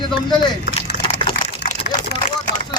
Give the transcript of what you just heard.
जमलेले हे सर्व भाषण.